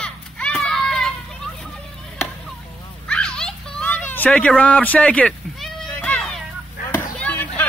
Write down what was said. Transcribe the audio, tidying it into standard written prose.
Shake it, Rob, shake it.